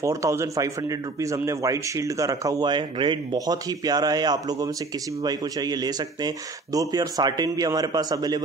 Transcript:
4500 rupees हमने white shield का रखा हुआ है। रेट बहुत ही प्यारा है, आप लोगों में से किसी भी भाई को चाहिए ले सकते हैं। दो पेयर साटिन भी हमारे पास अवेलेबल।